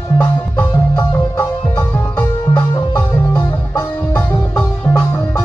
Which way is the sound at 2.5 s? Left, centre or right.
Left.